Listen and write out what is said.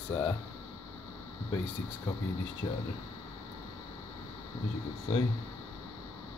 B6 copy discharger, as you can see.